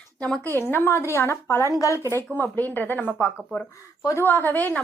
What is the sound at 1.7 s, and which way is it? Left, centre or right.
Speech, left.